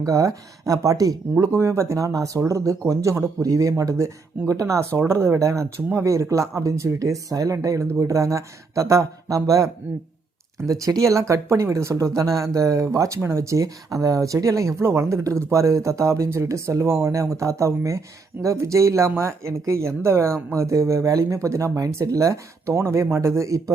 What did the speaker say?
அங்கே பாட்டி உங்களுக்குமே பார்த்தீங்கன்னா நான் சொல்கிறது கொஞ்சம் கூட புரியவே மாட்டுது, உங்கள்கிட்ட நான் சொல்கிறத விட நான் சும்மாவே இருக்கலாம் அப்படின்னு சொல்லிட்டு சைலண்ட்டாக எழுந்து போய்ட்றாங்க. தாத்தா நம்ம அந்த செடியெல்லாம் கட் பண்ணி விட சொல்கிறது தானே அந்த வாட்ச்மேனை வச்சு, அந்த செடியெல்லாம் எவ்வளோ வளர்ந்துக்கிட்டு இருக்குது பாரு தாத்தா அப்படின்னு சொல்லிட்டு சொல்லுவான். உடனே அவங்க தாத்தாவுமே இங்கே விஜய் இல்லாமல் எனக்கு எந்த இது வேலையுமே பார்த்தீங்கன்னா மைண்ட் செட்டில் தோணவே மாட்டுது. இப்போ.